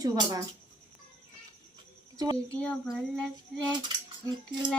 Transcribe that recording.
বাবা। ভিডিও ভালো লাগলে একটা।